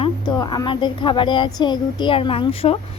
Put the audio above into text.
তো আমাদের খাবারে আছে রুটি আর মাংস।